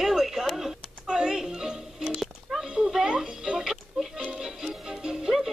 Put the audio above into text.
Here we come. Hurry. Up, Pooh Bear. We're coming. We'll get